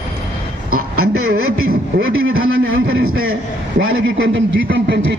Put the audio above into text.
అంటే ఓటీ విధానాన్ని అనుసరిస్తే వాళ్ళకి కొంచెం జీతం పెంచి.